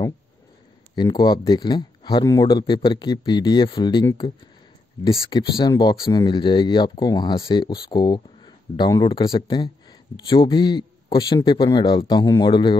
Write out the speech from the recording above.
इनको आप देख लें। हर मॉडल पेपर की PDF link description box में मिल जाएगी आपको, वहाँ से उसको डाउनलोड कर सकते हैं। जो भी क्वेश्चन पेपर मैं डालता हूँ मॉडल।